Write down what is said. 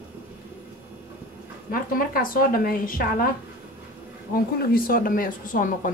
Markaa soo dhameeyo, insha Allah, oon kulligii soo dhameeyo, isku soo noqon.